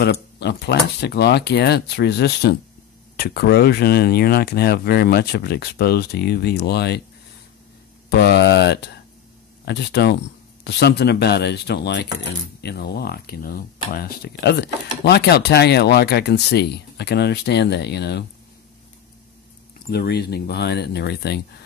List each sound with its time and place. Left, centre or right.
0.0 s speech: left
8.1 s speech: left
19.9 s speech: left